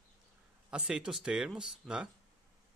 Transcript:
Aceita os termos, né?